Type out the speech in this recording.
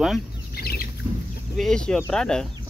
One. Where is your brother?